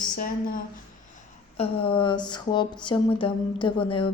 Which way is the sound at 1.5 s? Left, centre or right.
Centre.